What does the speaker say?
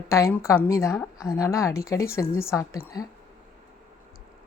Time கம்மி தான், அதனால் அடிக்கடி செஞ்சு சாப்பிடுங்க.